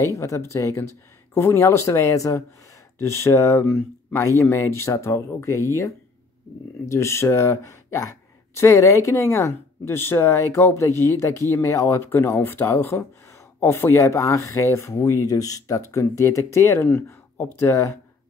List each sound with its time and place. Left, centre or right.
0.0 s speech: left
12.1 s speech: left
16.8 s speech: left